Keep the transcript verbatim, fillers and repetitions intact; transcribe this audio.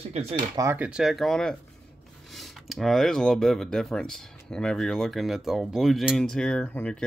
You can see the pocket check on it. Uh, there's a little bit of a difference whenever you're looking at the old blue jeans here when you're